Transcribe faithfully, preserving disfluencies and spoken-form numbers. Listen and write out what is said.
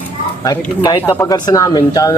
Kahit, kahit napag-alsa namin, tsaka